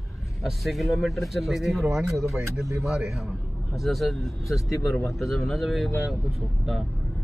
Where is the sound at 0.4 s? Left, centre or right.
Centre.